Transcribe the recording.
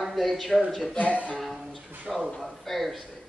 Modern day church at that time was controlled by the Pharisees.